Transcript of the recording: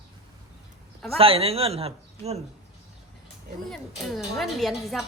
เอามา ใส่ในเงินครับ เงิน เงิน เออ เงินเหรียญสิซับ